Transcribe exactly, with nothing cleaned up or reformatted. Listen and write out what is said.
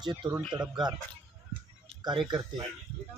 जे तरुण तडफदार कार्यकर्ते.